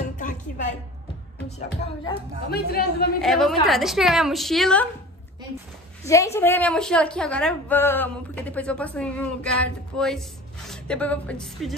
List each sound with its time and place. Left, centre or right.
2.5 s speech: left
3.2 s a woman's voice: centre
6.0 s a woman's voice: centre